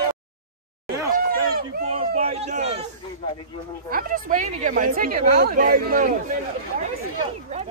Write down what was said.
Thank you for inviting us. I'm just waiting to get my ticket validated.